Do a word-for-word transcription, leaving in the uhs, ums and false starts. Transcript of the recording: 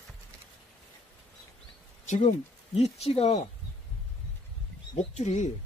지금 이 찌가 목줄이.